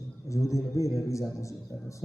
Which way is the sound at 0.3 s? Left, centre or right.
Left.